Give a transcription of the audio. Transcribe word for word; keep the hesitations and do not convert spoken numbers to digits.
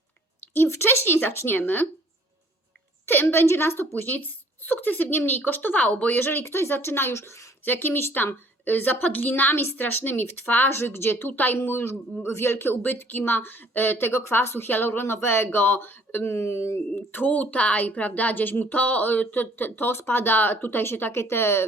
Im wcześniej zaczniemy, tym będzie nas to później sukcesywnie mniej kosztowało, bo jeżeli ktoś zaczyna już z jakimiś tam zapadlinami strasznymi w twarzy, gdzie tutaj mu już wielkie ubytki ma tego kwasu hialuronowego, tutaj, prawda, gdzieś mu to, to, to, to spada, tutaj się takie te